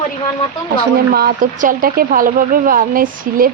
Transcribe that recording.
পরিমাণ মতন আসলে মা আতপ চালটাকে ভালোভাবে বানিয়ে শিলে।